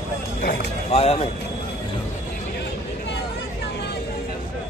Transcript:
आया मैं।